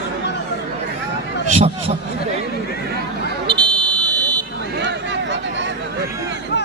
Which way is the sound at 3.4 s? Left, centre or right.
Centre.